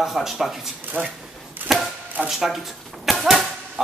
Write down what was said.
Աջ տակից, աջ տակից։